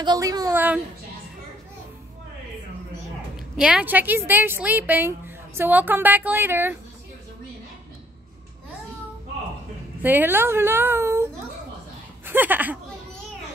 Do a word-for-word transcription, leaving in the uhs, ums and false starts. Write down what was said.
Go leave him alone. Yeah, Chucky's there sleeping. So we'll come back later. Say hello, hello.